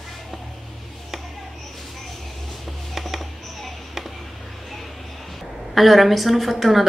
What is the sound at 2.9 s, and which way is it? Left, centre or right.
Music, centre.